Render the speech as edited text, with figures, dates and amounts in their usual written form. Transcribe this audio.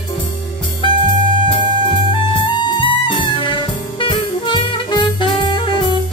(no speech)